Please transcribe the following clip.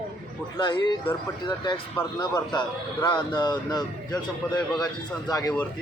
कुठलाही घरपट्टीचा टॅक्स न भरता जलसंपदा विभागाची जागेवरती.